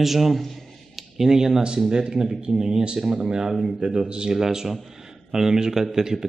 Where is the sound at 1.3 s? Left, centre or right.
Centre.